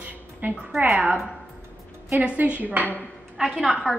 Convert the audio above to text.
and crab in a sushi roll. I cannot hardly.